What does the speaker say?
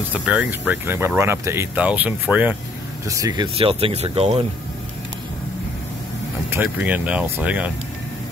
Since the bearing's breaking, I'm going to run up to 8,000 for you, just so you can see how things are going. I'm typing in now, so hang on.